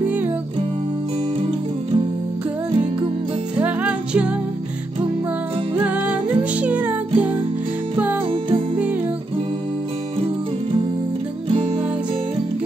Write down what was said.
ꯄꯤꯔꯛꯎ ꯀꯔꯤꯒꯨꯝꯕ ꯊꯥꯖꯕ ꯃꯥꯡꯂ ꯅꯨꯡꯁꯤꯔꯛꯇ ꯄꯥꯎ ꯇꯝꯕꯤꯔꯛꯎ ꯅꯪꯕꯨ ꯉꯥꯏꯖꯔꯝꯒꯦ.